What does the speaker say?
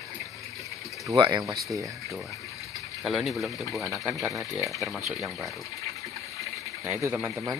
Dua yang pasti ya, dua. Kalau ini belum tumbuh anakan karena dia termasuk yang baru. Nah itu teman-teman.